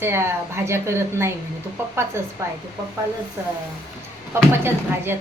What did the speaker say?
त्या भाज्या करत नाही म्हणे, तू पप्पाचंच पाय, तू पप्पाच्याच भाज्या.